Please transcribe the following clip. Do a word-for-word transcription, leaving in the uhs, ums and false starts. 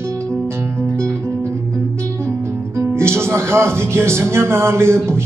Ίσως να χάθηκε σε μια άλλη εποχή.